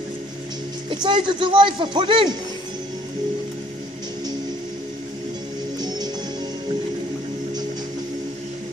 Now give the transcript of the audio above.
It's ages away for pudding.